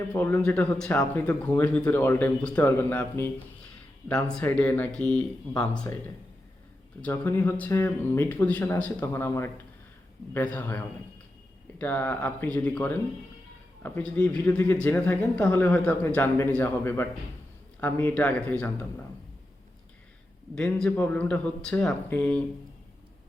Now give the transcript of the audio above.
Problem যেটা হচ্ছে, আপনি তো ঘুমের ভিতরে অল টাইম বুঝতে পারবেন না আপনি ডান সাইডে নাকি বাম সাইডে। তো যখনই হচ্ছে মিড পজিশনে আসে তখন আমার একটা ব্যথা হয় অনেক। এটা আপনি যদি করেন, আপনি যদি এই ভিডিও থেকে জেনে থাকেন তাহলে হয়তো আপনি জানবেনই যা হবে, বাট আমি এটা আগে থেকে জানতাম না। দেন যে প্রবলেমটা হচ্ছে, আপনি